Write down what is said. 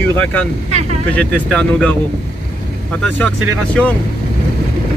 Huracan que j'ai testé à Nogaro. Attention, accélération.